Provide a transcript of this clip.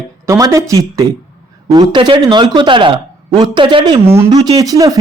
তোমাদের চিত্তে। অত্যাচারী নয়কো তারা, অত্যাচারী মুন্ডু চেয়েছিল।